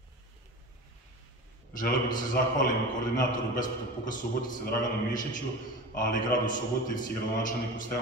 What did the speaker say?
Želeo bih da se zahvalim koordinatoru Besplatnog puka Subotice Draganu Mišiću, ali i gradu Subotici i gradonačelniku Stevanu.